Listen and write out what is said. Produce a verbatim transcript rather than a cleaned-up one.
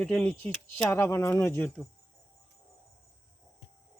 কেটে নিচ্ছি চারা বানানোর জন্য।